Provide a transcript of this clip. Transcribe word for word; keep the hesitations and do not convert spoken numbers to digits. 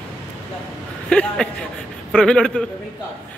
പ്രമിലെടുത്തു.